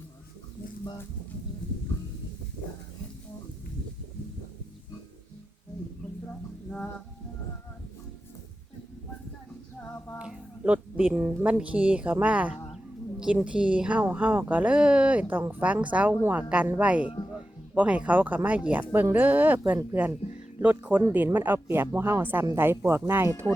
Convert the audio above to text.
รถดินมันขี่เข้ามา กินที่เฮา เฮาก็เลยต้องฝังเสาฮั้วกันไว้ บ่ให้เขาเข้ามาเหยียบ เบิ่งเด้อเพื่อนๆ รถขนดินมันเอาเปรียบหมู่เฮาส่ำใด พวกนายทุน